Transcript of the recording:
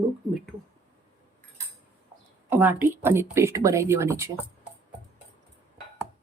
થોડુંક મીઠું વાટી અને પેસ્ટ બનાવી દેવાની છે.